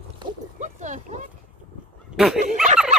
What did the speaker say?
Oh, what the heck?